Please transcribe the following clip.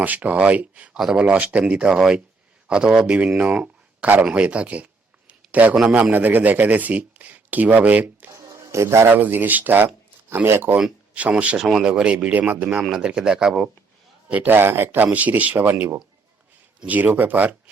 নষ্ট হয় অথবা লস টাইম দিতে হয় অথবা বিভিন্ন কারণ হয়ে থাকে। তো এখন আমি আপনাদেরকে দেখাইতেছি কিভাবে এই ধারালো জিনিসটা আমি এখন সমস্যা সমাধান করে এই ভিডিওর মাধ্যমে আপনাদেরকে দেখাবো। এটা একটা আমি সিরিজ পেপার নিব, জিরো পেপার।